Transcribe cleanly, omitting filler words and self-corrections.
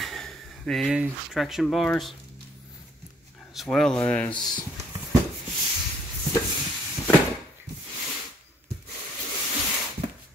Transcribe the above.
The traction bars, as well as